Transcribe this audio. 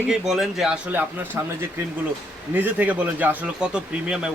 থেকেই বলেন যে আসলে আপনার সামনে যে ক্রিমগুলো নিজে থেকে বলেন যে আসলে কত প্রিমিয়াম।